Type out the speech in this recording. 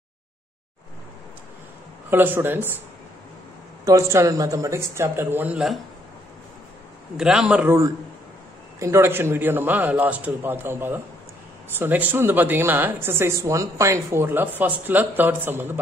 Hello students, 12th standard mathematics chapter 1ல Cramer rule introduction video நம்ம last பார்த்தோம். So next வந்து பார்த்தீங்கன்னா exercise 1.4ல ஃபர்ஸ்ட்ல தேர்ட் சம் வந்து.